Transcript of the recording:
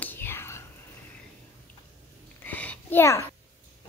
Yeah.